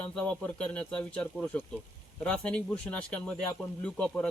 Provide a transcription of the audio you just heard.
वापर करण्याचा विचार करू शकतो. रासायनिक बुरशीनाशकांमध्ये आपण ब्ल्यू कॉपर.